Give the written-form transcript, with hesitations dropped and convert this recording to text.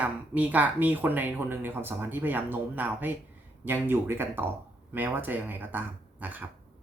มีคนในคนหนึ่งในความสัมพันธ์ที่พยายามโน้มน้าวให้ยังอยู่ด้วยกันต่อ แม้ว่าจะยังไงก็ตามนะครับ